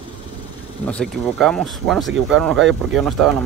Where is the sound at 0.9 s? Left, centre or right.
Centre.